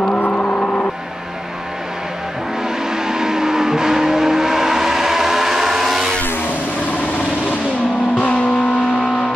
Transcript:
(no speech)